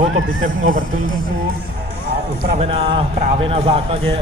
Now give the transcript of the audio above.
Tohoto bitevního vrtulníku a upravená právě na základě.